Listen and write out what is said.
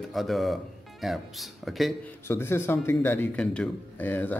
Other apps. Okay, so this is something that you can do. As I